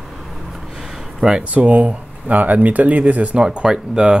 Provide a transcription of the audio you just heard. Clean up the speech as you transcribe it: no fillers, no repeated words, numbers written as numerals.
Right, so admittedly this is not quite the